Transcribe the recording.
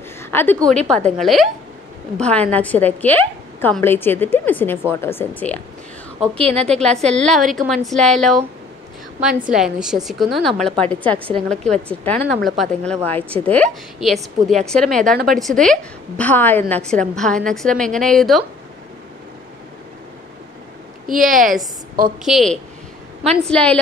അത് കൂടി പദങ്ങൾ ഭ എന്ന അക്ഷരമൊക്കെ കംപ്ലീറ്റ് ചെയ്തിട്ട് മിസ്സിന് ഫോട്ടോ സെൻഡ് ചെയ്യാം. ഓക്കെ, ഇന്നത്തെ ക്ലാസ് എല്ലാവർക്കും മനസ്സിലായല്ലോ? മനസ്സിലായെന്ന് വിശ്വസിക്കുന്നു. നമ്മൾ പഠിച്ച അക്ഷരങ്ങളൊക്കെ വെച്ചിട്ടാണ് നമ്മൾ പദങ്ങൾ വായിച്ചത്. യെസ്, പുതിയ അക്ഷരം ഏതാണ് പഠിച്ചത്? ഭ എന്ന അക്ഷരം. ഭ എന്ന അക്ഷരം എങ്ങനെ എഴുതും? യെസ്, ഓക്കെ, മനസ്സിലായല്ലോ.